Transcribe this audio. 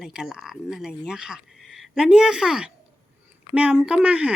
กับหลานอะไรเงี้ยค่ะ แล้วเนี่ยค่ะ แมวมันก็มาหา